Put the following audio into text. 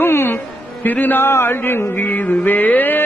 திருநாள் இங்கு இதுவே.